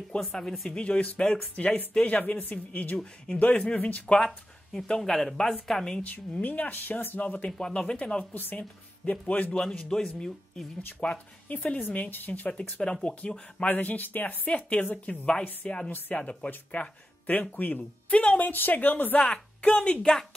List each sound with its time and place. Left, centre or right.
0.2 s speech: centre
0.7 s speech: centre
3.8 s speech: left
6.4 s speech: left
7.2 s speech: left
8.5 s a woman's voice: left
9.5 s speech: centre
11.0 s speech: left
13.7 s speech: left
18.2 s speech: left
18.5 s speech: left
19.1 s speech: left